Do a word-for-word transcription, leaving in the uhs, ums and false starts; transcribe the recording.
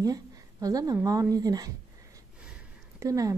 ấy, nó rất là ngon như thế này. Cứ làm.